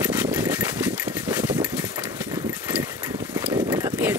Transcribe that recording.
Up here.